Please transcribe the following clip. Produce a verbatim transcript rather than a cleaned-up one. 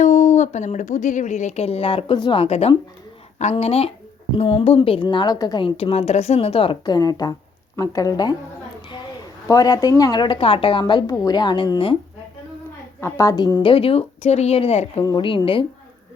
Hello, അപ്പം നമ്മുടെ പുതിയൊരു വീഡിയോയിലേക്ക് എല്ലാവർക്കും സ്വാഗതം. അങ്ങനെ നോമ്പും പെരുന്നാളൊക്കെ കഴിഞ്ഞിട്ട് മദ്രസ ഇന്ന് തുറക്കുകയാണ് കേട്ടോ മക്കളുടെ. പോരാത്തതിന് ഞങ്ങളിവിടെ കാട്ടകാമ്പാൽ പൂരമാണ് ഇന്ന്. അപ്പം അതിന്റെ ഒരു ചെറിയൊരു തിരക്കും കൂടി ഉണ്ട്.